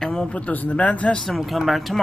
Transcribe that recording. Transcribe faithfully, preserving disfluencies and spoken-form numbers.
And we'll put those in the bad test and we'll come back tomorrow.